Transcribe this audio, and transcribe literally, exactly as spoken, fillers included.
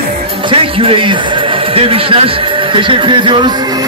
Tek yüreğiz demişler. Teşekkür ediyoruz.